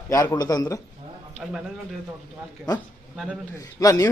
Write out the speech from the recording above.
ಯಾರು ಕೊಡ್ಲತ್ತ ಅಂದ್ರೆ? ಅಲ್ಲಿ ಮ್ಯಾನೇಜ್ಮೆಂಟ್ ಹೇಳ್ತಾ ನೋಡ್ರಿ. ಹಾಂ? ಮ್ಯಾನೇಜ್ಮೆಂಟ್ ಹೇಳಿ. ಇಲ್ಲ, ನೀವು.